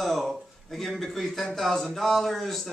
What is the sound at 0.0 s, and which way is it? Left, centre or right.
A man's voice, centre.